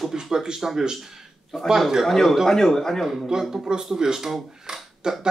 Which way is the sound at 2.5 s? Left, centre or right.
Centre.